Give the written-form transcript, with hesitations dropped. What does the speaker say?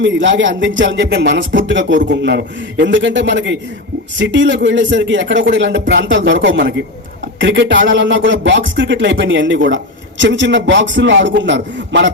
మీరు ఇలాగే అందించాలని చెప్పి నేను మనస్ఫూర్తిగా కోరుకుంటున్నాను. ఎందుకంటే మనకి సిటీలోకి వెళ్ళేసరికి ఎక్కడ కూడా ఇలాంటి ప్రాంతాలు దొరకవు. మనకి క్రికెట్ ఆడాలన్నా కూడా బాక్స్ క్రికెట్లు అయిపోయినాయి, అన్ని కూడా చిన్న చిన్న బాక్సుల్లో ఆడుకుంటున్నారు. మన.